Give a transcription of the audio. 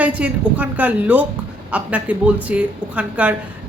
চাইছেন, ওখানকার লোক আপনাকে বলছে, ওখানকার।